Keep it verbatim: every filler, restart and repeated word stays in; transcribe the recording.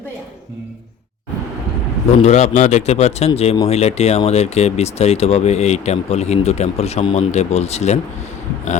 বন্ধুরা, আপনারা দেখতে পাচ্ছেন যে মহিলাটি আমাদেরকে বিস্তারিতভাবে এই টেম্পল, হিন্দু টেম্পল সম্বন্ধে বলছিলেন।